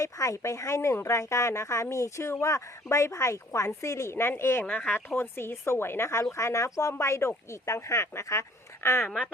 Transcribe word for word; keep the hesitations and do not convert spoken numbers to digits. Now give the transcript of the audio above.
ไผ่ไปให้หนึ่งรายการนะคะ มีชื่อว่าใบไผ่ขวัญสิรินั่นเองนะคะ โทนสีสวยนะคะ ลูกค้านะฟอร์มใบดกอีกต่างหากนะคะ อ่ามา